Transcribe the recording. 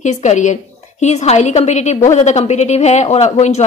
His career. He is highly competitive, बहुत ज़्यादा competitive है और वो इंजॉय।